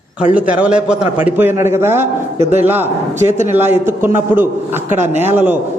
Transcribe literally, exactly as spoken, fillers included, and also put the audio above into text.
కళ్ళు తెరవలేకపోతున్నాడు, పడిపోయినాడు కదా. ఇద్దరు ఇలా చేతిని ఇలా ఎత్తుక్కున్నప్పుడు అక్కడ నేలలో.